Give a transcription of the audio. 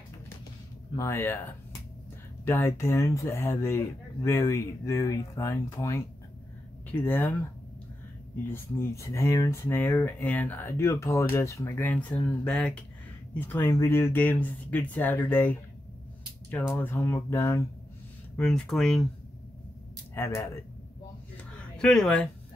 My dye pens that have a very, very fine point to them. You just need some hair and some air, and I do apologize for my grandson in the back. He's playing video games. It's a good Saturday. Got all his homework done. Room's clean. Have at it. So anyway.